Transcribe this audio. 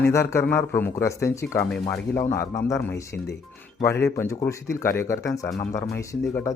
पाणीदार करणार, प्रमुख रस्त्यांची कामे मार्गी लावणार नामदार महेश शिंदे. वाढले पंचक्रोशीतील कार्यकर्त्यांचा नामदार महेश शिंदे गटात.